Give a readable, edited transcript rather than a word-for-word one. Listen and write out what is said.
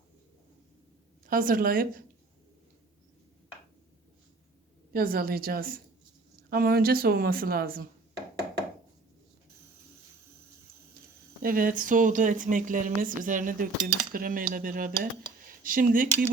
Hazırlayıp yazalayacağız. Ama önce soğuması lazım. Evet, soğudu ekmeklerimiz üzerine döktüğümüz krema ile beraber. Şimdi bir